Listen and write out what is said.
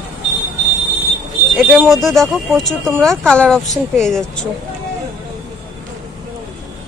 এটার মধ্যে দেখো প্রচুর তোমরা কালার অপশন পেয়ে যাচ্ছ।